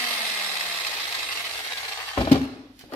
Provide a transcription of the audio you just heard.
(no speech)